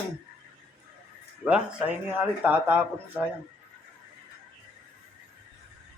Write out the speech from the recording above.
Diba? Sayang yung hari, tatapon mo, sayang.